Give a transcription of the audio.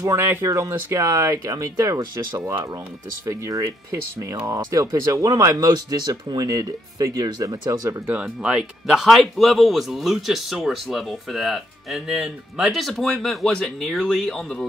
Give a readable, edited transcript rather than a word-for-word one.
Weren't accurate on this guy. I mean, there was just a lot wrong with this figure. It pissed me off. Still pissed off. One of my most disappointed figures that Mattel's ever done. Like, the hype level was Luchasaurus level for that. And then my disappointment wasn't nearly on the